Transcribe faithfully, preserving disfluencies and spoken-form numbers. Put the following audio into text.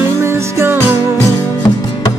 Is gone.